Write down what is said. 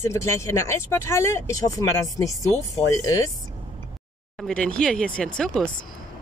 Sind wir gleich in der Eissporthalle. Ich hoffe mal, dass es nicht so voll ist. Was haben wir denn hier? Hier ist ja ein Zirkus.